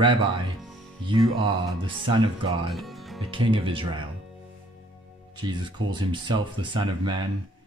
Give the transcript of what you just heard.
Rabbi, you are the Son of God, the King of Israel. Jesus calls himself the Son of Man.